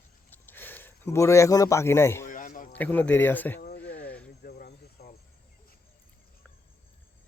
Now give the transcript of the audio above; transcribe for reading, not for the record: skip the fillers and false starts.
বড়ই এখনো পাকি নাই, এখনো দেরি আছে।